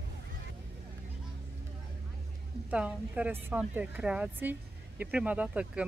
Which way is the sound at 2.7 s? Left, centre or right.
Centre.